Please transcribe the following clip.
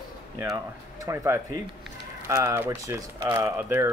You know, 25p, which is their